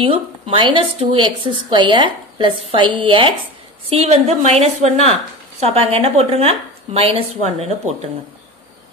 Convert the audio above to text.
Cube minus 2x square plus 5x, c வந்து minus ஒன்னா. So அப்போ அங்கே என்ன போட்டுருங்க? மைனஸ் ஒன்னு போட்டுருங்க.